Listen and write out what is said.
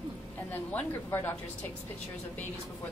And then one group of our doctors takes pictures of babies before